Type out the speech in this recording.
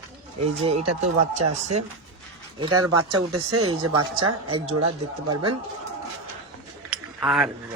এই যে এটাতেও বাচ্চা আছে, এটার বাচ্চা উঠেছে, এই যে বাচ্চা এক জোড়া দেখতে পারবেন। আর।